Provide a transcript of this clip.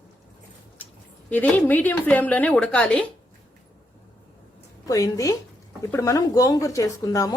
ఇది మీడియం ఫ్లేమ్లోనే ఉడకాలి. పోయింది. ఇప్పుడు మనం గోంగూర చేసుకుందాము.